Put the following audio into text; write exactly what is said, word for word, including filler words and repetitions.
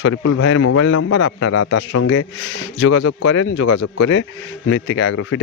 শরীফুল ভাইয়ের mobile number, আপনারা তার সঙ্গে যোগাযোগ করেন, যোগাযোগ করে মৃত্তিকা অ্যাগ্রোফিডে।